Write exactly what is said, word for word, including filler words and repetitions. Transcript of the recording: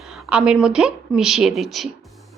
আমের মধ্যে মিশিয়ে দিচ্ছি।